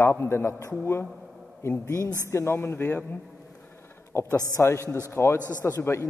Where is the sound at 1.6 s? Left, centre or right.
Left.